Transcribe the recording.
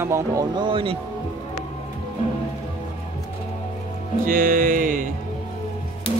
បងប្អូនអើយនេះជេ។